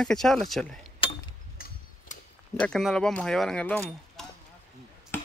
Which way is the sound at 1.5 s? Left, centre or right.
Left.